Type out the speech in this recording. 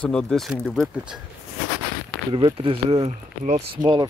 So not dissing the Whippet. The Whippet is a lot smaller.